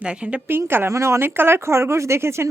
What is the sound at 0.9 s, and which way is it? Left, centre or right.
Speech, right.